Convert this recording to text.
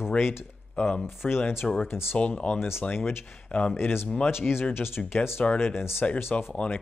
Great freelancer or consultant on this language. It is much easier just to get started and set yourself on a